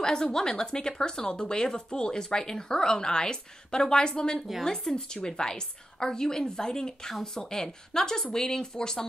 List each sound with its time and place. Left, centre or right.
0.0 s speech: left